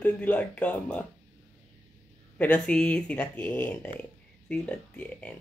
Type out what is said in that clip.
Tendí la cama. Pero sí, sí la tienda, sí la tienda.